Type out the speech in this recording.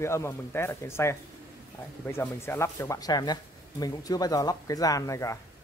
Âm mà mình test ở trên xe. Đấy, thì bây giờ mình sẽ lắp cho các bạn xem nhé. Mình cũng chưa bao giờ lắp cái dàn này cả.